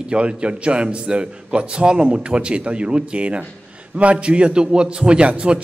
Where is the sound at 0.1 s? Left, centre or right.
Right.